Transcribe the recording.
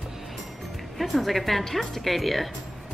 That sounds like a fantastic idea.